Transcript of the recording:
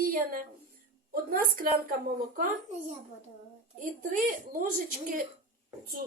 Одна склянка молока Я буду. І 3 ложечки цукру.